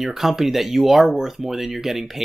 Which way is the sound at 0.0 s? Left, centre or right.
Centre.